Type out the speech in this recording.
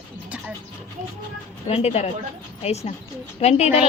20 తర్వాత వేసిన, 20 తర్వాత.